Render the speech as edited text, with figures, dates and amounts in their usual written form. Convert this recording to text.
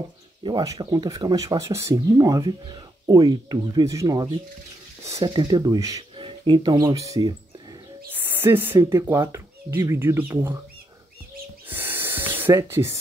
Eu acho que a conta fica mais fácil assim. 9, 8 vezes 9, 72. Então, vai ser 64 dividido por